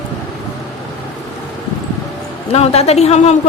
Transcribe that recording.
নাও তাড়াতাড়ি হাম হাম।